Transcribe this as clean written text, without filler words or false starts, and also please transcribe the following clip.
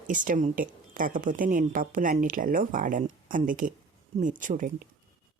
ఇష్టం ఉంటే. కాకపోతే నేను పప్పులు అన్నిట్లలో వాడను, అందుకే మీరు చూడండి.